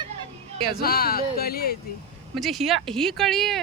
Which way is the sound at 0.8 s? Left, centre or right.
Left.